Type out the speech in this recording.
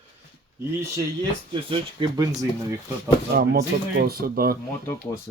І ще є осьочки бензинові. Хто там за А, бензинові? Мотокоси, да. Мотокоси.